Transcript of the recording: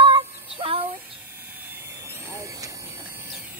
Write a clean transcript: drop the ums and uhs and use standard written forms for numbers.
Ouch.